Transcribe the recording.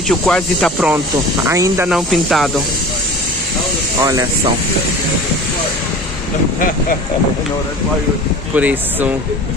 Quase está pronto, ainda não pintado. Olha só. Por isso.